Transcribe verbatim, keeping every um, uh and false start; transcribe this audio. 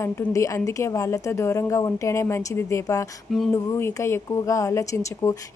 అంటుంది. అందుకే వాళ్ళతో దూరంగా ఉంటేనే మంచిది దీప. నువ్వు ఇక ఎక్కువగా ఆలోచించకు.